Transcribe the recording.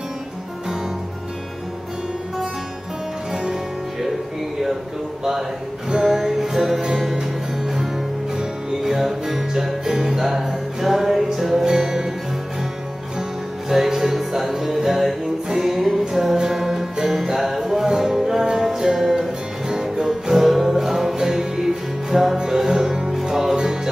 อยากขยับเข้าไปใกล้เธอ อยากรู้จักตั้งแต่ได้เจอ ใจฉันสั่นเมื่อได้ยินเสียงเธอตั้งแต่วันแรกเจอ ก็เพ้อเอาไปคิดละเมอพอรู้จัก